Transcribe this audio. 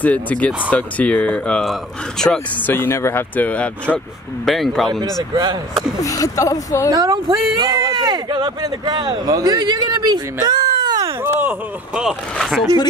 It to get stuck to your trucks, so you never have to have truck bearing problems. In the grass. What the fuck? No, don't put it in. No, I put it in the grass. Dude, you're gonna be stuck. Bro. So put